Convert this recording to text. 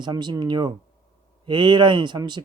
36, A라인 30.